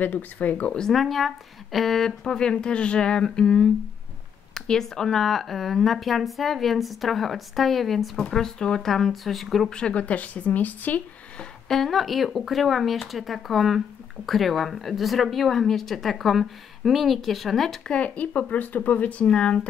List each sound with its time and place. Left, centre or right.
0.0 s speech: left
0.7 s speech: centre
9.7 s speech: centre; by 11.0 s left
11.3 s speech: centre
17.8 s speech: left